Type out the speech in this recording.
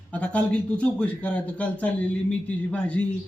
आता काल गेली तू चौकशी करायला, तर काल चाललेली मेथीची भाजी.